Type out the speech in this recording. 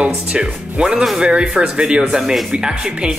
2. One of the very first videos I made, we actually painted